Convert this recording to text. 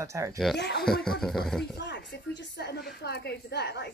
Territory. Yeah. Yeah, oh my god, you've got three flags. If we just set another flag over there, that